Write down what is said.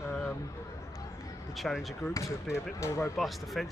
The Challenger group to be a bit more robust defensively.